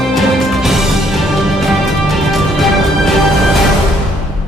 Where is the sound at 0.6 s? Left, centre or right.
Centre.